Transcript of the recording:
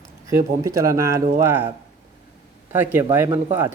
คือผมพิจารณาดูว่า ถ้าเก็บไว้มันก็อาจ